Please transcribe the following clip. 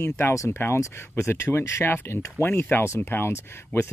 15,000 pounds with a 2-inch shaft and 20,000 pounds with